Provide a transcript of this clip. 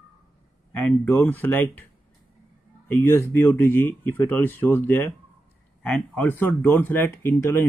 And don't select a USB OTG if it all shows there, and also don't select internal.